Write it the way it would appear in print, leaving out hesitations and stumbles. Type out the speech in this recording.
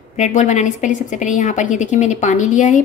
Bread ball बनाने से पहले सबसे पहले यहाँ पर ये देखिए मैंने पानी लिया है।